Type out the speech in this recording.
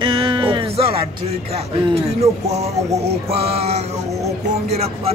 Okuzaala tteeka, tulina okwongera ku.